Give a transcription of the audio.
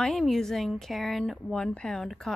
I am using Caron 1 pound cotton.